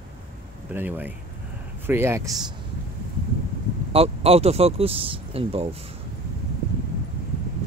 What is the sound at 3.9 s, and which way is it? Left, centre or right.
Speech, right.